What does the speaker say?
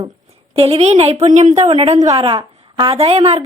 తెలివి, నైపుణ్యంతో ఉండడం ద్వారా ఆదాయ మార్గాలు.